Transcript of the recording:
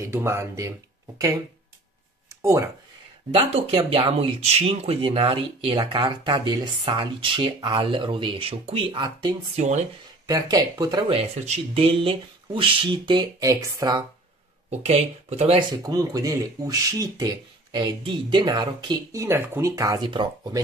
Domande, ok? Ora, dato che abbiamo il 5 denari e la carta del salice al rovescio, qui attenzione perché potrebbero esserci delle uscite extra, ok? Potrebbero essere comunque delle uscite di denaro che in alcuni casi, però ovviamente